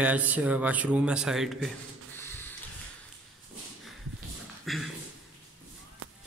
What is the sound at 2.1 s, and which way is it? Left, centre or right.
Printer, centre.